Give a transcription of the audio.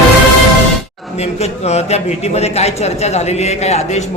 नेमकं त्या भेटीमध्ये काय चर्चा झालेली आहे, काय आदेश?